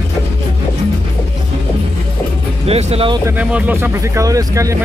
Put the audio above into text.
De este lado tenemos los amplificadores que